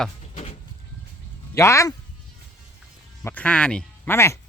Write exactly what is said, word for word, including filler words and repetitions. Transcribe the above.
หยอง บักห่านี่ มาแม่